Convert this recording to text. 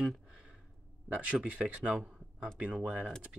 That should be fixed now. I've been aware that it's been